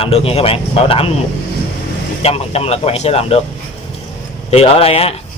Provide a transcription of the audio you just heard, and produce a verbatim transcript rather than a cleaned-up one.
Được nha các bạn, bảo đảm một trăm phần trăm là các bạn sẽ làm được. Thì ở đây á.